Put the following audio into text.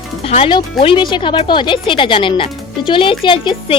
ভালো পরিবেশে খাবার পাওয়া যায় সেটা জানেন না। তো চলে এসেছি আজকে।